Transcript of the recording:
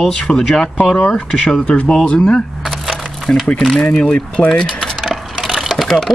For the jackpot are to show that there's balls in there. And if we can manually play a couple.